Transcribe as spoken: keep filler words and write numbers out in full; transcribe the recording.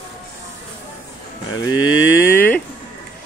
Meli.